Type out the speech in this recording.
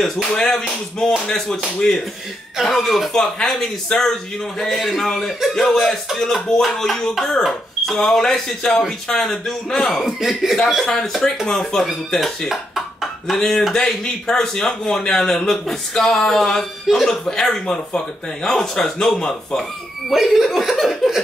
Whoever you was born, that's what you is. I don't give a fuck how many surgeries you done had and all that. Your ass still a boy or you a girl. So all that shit y'all be trying to do now. Stop trying to trick motherfuckers with that shit. At the end of the day, me personally, I'm going down there looking for scars. I'm looking for every motherfucking thing. I don't trust no motherfucker. Where you going?